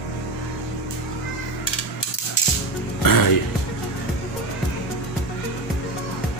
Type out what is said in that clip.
Ay.